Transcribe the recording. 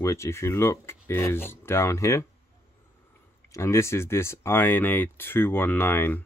Which if you look is down here. And this is this INA219.